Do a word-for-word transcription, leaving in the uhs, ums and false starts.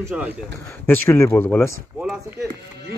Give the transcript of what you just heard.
Yumshoq aka. Necha kunlik bo'ldi bolasi? Bolasi aka.